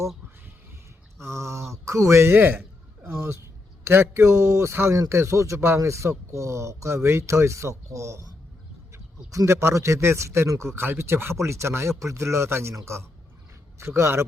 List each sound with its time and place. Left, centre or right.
1.2 s a man's voice: right
9.5 s a man's voice: right